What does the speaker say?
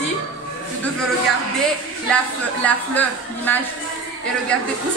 Je devais regarder la fleur, l'image, et regarder où.